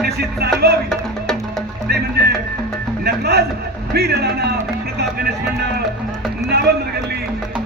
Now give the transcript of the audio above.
कशी चालवावी ते म्हणजे नटराज वीर राणा प्रताप गणेश मंडळ, नावंदर गल्ली.